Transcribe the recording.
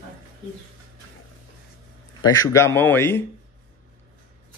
Pra enxugar a mão aí.